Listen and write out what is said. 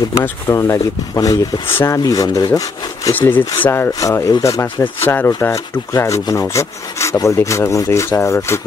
बाँस फुटाउन लागि बनाइएको चाबी भन्दो रहेछ। यसले चाहिँ एउटा बाँसलाई चारवटा टुक्राहरू बनाउँछ। तपाईँले देख्न सक्नुहुन्छ यो चारवटा टुक्रा।